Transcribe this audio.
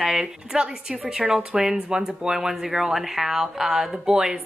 It's about these two fraternal twins, one's a boy, one's a girl, and how the boy is